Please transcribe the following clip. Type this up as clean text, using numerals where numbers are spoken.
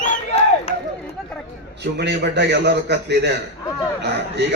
ಚುಂಬಣಿ ಬಡ್ಡಾಗ ಎಲ್ಲರೂ ಕತ್ಲಿದೆ. ಈಗ.